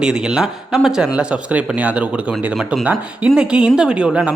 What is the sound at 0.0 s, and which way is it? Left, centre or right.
Speech, centre.